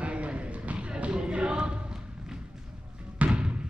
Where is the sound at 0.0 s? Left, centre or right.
Right.